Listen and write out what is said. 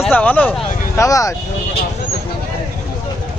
ভালো, সাবাস।